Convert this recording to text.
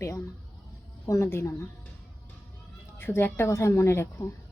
পেও না, কোনো দিনও না। শুধু একটা কথাই মনে রেখো।